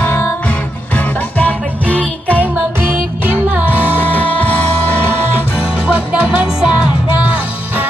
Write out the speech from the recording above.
Baka pati ika'y mabiktima. Huwag naman sana.